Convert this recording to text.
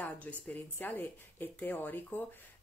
Viaggio esperienziale e teorico.